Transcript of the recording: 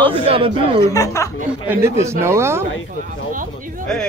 Wat is aan het doen? En dit is Noah. Hey.